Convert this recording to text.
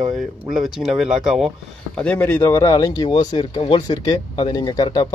உள்ளே வச்சிங்கனாவே லாக் ஆகும். அதேமாதிரி இதில் வர அலங்கி ஹோல்ஸ் இருக்குது, அதை நீங்கள் கரெக்டாக.